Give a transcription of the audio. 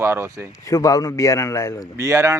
વારો છે. શું ભાવનું બિયારણ લાવેલો હતો? બિયારણ.